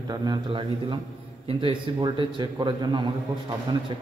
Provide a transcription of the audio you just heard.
টার্মিনালটা লাগিয়ে দিলাম। কিন্তু AC voltage check করার জন্য আমাকে খুব সাবধানে চেক।